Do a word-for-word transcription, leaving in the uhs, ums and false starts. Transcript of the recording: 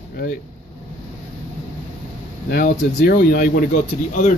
Right? Now it's at zero. You know you want to go to the other